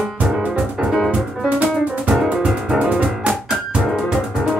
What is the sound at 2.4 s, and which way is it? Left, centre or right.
Music, centre.